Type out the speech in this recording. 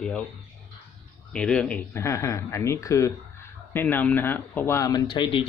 เดี๋ยว มีเรื่องอีกนะฮะอันนี้คือ แนะนำนะฮะเพราะว่ามันใช้ดี